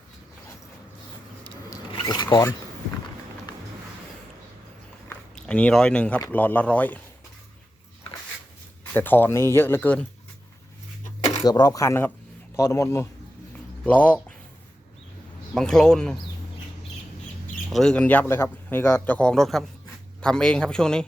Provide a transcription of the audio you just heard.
อุปกรณ์ อันนี้100ครับ หลอดละ100แต่ถอดนี้เยอะเหลือเกิน เกือบรอบคันนะครับ ถอดหมดนู่น ล้อ บังโคลน รื้อกันยับเลยครับ นี่ก็เจ้าของรถครับ ทำเองครับช่วงนี้